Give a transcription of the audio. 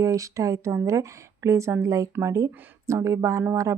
ಇಷ್ಟ ಆಯಿತು ಅಂದರೆ ಪ್ಲೀಸ್ ಒಂದು ಲೈಕ್ ಮಾಡಿ. ನೋಡಿ, ಭಾನುವಾರ.